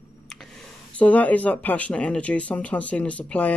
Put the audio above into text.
So that is that passionate energy, sometimes seen as a player.